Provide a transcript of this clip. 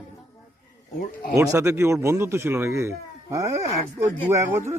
ওর সাথে কি ওর বন্ধুত্ব ছিল নাকি? হ্যাঁ, 2-1 বছর।